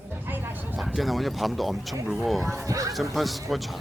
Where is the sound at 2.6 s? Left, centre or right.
Right.